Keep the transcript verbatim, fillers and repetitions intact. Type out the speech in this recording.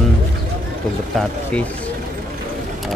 Itu betatis.